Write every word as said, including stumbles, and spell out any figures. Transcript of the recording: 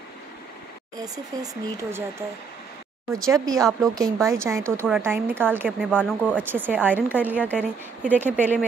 ऐसे face NEET हो जाता है। तो जब भी आप लोग कहीं बाहर जाएं तो थोड़ा टाइम निकाल के अपने बालों को अच्छे से आयरन कर लिया करें। ये देखें, पहले मैं।